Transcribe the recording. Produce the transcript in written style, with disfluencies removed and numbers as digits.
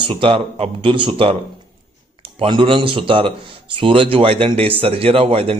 Sutar, Abdul Sutar, Pandurang Sutar, Suraj Vaydande, Sarjerao Vaydande.